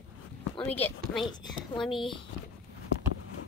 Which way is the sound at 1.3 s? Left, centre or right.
Centre.